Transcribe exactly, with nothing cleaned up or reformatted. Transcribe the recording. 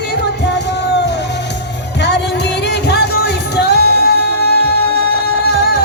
못하고 다른 길을 가고 있어.